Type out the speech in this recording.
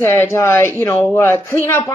Said, clean up.